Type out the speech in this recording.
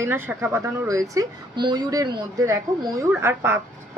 শাখা বাঁধানো রয়েছে ময়ূরের মধ্যে। দেখো ময়ূর আর।